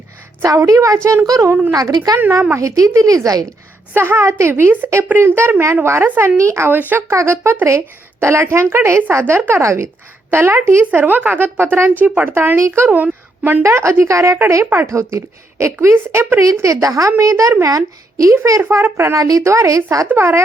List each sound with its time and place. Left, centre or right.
0.4 s speech: right
1.7 s a woman's voice: right
2.6 s speech: right
3.9 s a woman's voice: right
12.3 s a woman's voice: right
12.9 s a woman's voice: right
13.6 s speech: right
14.5 s a woman's voice: right
14.9 s speech: right
18.7 s speech: right
20.1 s a woman's voice: right